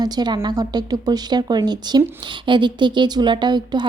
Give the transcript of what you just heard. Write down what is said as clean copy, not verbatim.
হচ্ছে রান্নাঘরটা একটু পরিষ্কার করে নিচ্ছি। এদিক থেকে চুলাটাও একটু।